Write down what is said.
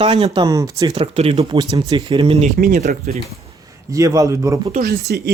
Там в цих тракторів, допустим, цих ремінних міні-тракторів, є вал відбору потужності. І